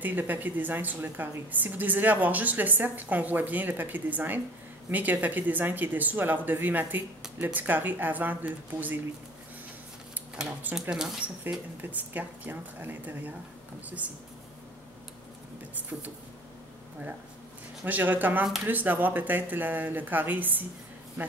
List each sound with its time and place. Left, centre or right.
0.0 s speech: right
10.7 s speech: centre
11.8 s speech: right
17.8 s speech: right